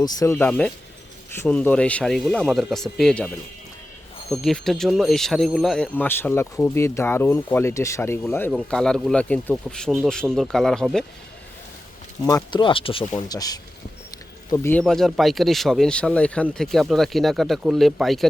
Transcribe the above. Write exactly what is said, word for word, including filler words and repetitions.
Wholesale দামে সুন্দর এই শাড়িগুলো আমাদের কাছে পেয়ে যাবেন। তো গিফটের জন্য এই শাড়িগুলো মাশাআল্লাহ খুবই দারুণ কোয়ালিটির শাড়িগুলো এবং কালারগুলো কিন্তু খুব সুন্দর সুন্দর কালার হবে, মাত্র আটশো পঞ্চাশ। তো বিয়ে বাজার পাইকারি সব ইনশাল্লাহ এখান থেকে আপনারা কেনাকাটা করলে পাইকারি।